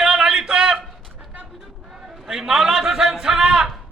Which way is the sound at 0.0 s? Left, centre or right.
Centre.